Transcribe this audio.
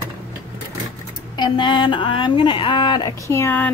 And then I'm gonna add a can